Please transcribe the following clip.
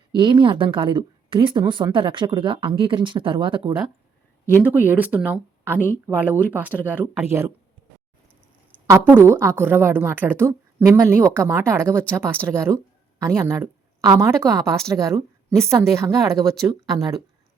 ఏమీ అర్థం కాలేదు. క్రీస్తును సొంత రక్షకుడిగా అంగీకరించిన తరువాత కూడా ఎందుకు ఏడుస్తున్నావు అని వాళ్ళ ఊరి పాస్టర్ గారు అడిగారు. అప్పుడు ఆ కుర్రవాడు మాట్లాడుతూ, మిమ్మల్ని ఒక్క మాట అడగవచ్చా పాస్టర్ గారు అని అన్నాడు. ఆ మాటకు ఆ పాస్టర్ గారు నిస్సందేహంగా అడగవచ్చు అన్నాడు.